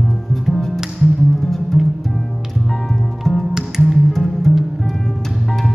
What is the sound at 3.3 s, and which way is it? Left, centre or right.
Music, centre.